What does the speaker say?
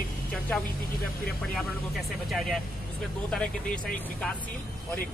चर्चा हुई थी कि पूरे पर्यावरण को कैसे बचाया जाए। उसमें दो तरह के देश हैं, एक विकासशील और एक।